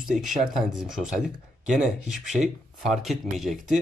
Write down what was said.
Üste ikişer tane dizmiş olsaydık gene hiçbir şey fark etmeyecekti.